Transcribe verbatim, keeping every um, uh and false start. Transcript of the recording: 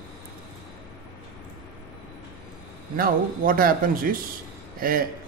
Now what happens is a